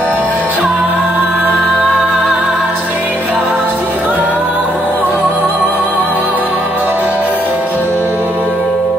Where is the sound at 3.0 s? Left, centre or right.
Left.